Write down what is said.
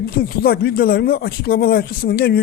Bütün tuzak videolarımı açıklamalar kısmında.